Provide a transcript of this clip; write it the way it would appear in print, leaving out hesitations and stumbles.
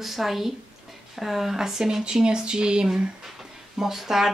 Sair as sementinhas de mostarda.